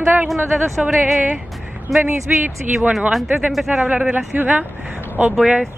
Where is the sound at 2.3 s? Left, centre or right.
Right.